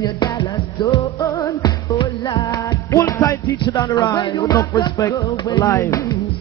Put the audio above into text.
Your dollar's done. Oh Lord. Hold tight, teacher down the right. With enough respect for life.